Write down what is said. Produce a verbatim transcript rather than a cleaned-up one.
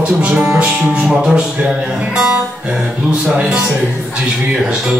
Tym, że gościu już ma dość grania bluesa i chce gdzieś wyjechać.